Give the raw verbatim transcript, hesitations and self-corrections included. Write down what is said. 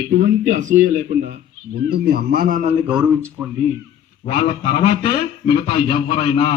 ఎటువంటి అసూయ లేకుండా ముందు మీ అమ్మా నాన్నల్ని గౌరవించుకోండి. వాళ్ళ తర్వాతే మిగతా ఎవరైనా.